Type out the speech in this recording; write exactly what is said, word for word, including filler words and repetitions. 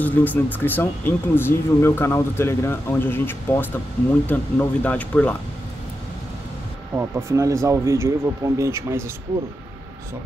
Os links na descrição, inclusive o meu canal do Telegram, onde a gente posta muita novidade por lá. Ó, para finalizar o vídeo eu vou para um ambiente mais escuro, só.